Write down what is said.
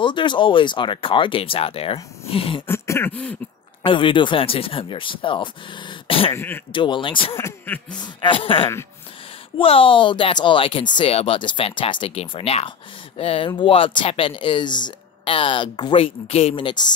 There's always other card games out there. If you do fancy them yourself. Duel Links. Well, that's all I can say about this fantastic game for now. And while Teppen is a great game in its